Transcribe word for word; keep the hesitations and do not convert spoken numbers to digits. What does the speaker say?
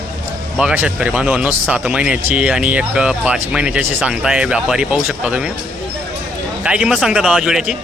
बघा शेतकरी बांधवांनो, सात महिन्याची आणि एक पाच महिन्याची अशी सांगताय व्यापारी. पाहू शकता तुम्ही. काय किंमत सांगता दादा जोड्याची?